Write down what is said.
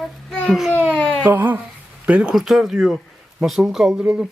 Dur. Aha. Beni kurtar diyor. Masalı kaldıralım.